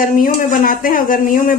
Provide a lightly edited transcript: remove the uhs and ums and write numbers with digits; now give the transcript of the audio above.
गर्मियों में बनाते हैं और गर्मियों में।